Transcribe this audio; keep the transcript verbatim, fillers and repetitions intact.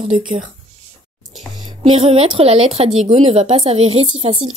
De cœur. Mais remettre la lettre à Diego ne va pas s'avérer si facile.